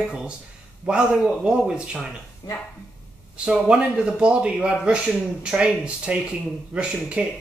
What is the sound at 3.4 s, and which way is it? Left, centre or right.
A man's voice, centre.